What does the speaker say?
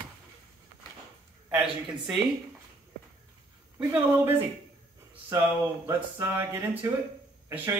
As you can see, we've been a little busy. So let's get into it and show you.